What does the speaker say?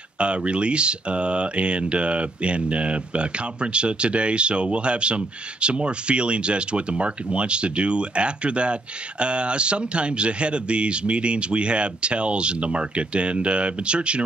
Release and conference today. So we'll have some more feelings as to what the market wants to do after that. Sometimes ahead of these meetings, we have tells in the market, and I've been searching.